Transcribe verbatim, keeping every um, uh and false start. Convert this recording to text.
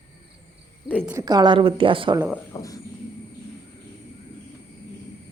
ഇത് ഇച്ചിരി കളർ വ്യത്യാസമുള്ള റോസ്.